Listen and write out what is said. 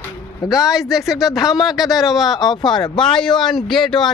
Guys देख सकते हो धमाकेदार offer, buy one get one।